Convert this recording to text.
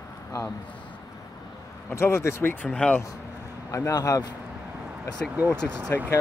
On top of this week from hell, I now have a sick daughter to take care